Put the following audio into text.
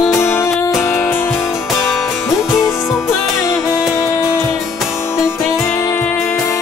We'll be somewhere the best.